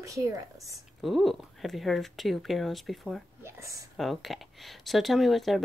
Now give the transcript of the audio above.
Heroes. Ooh, have you heard of Tube Heroes before? Yes. Okay. So tell me what they're